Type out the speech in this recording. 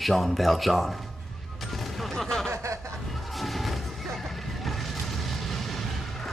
Jean Valjean.